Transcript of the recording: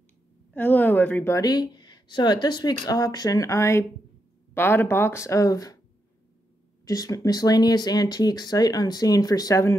Hello everybody. So at this week's auction, I bought a box of just miscellaneous antiques sight unseen for $7.